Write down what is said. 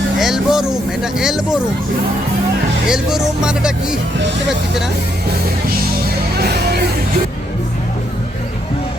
Elbow room, এটা elbow room. Elbow room মানেটা কি বুঝতে পারছিস না?